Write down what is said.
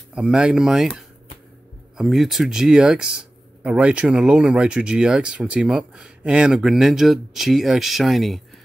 A Magnemite, a Mewtwo GX, a Raichu and a Alolan Raichu GX from Team Up, and a Greninja GX Shiny.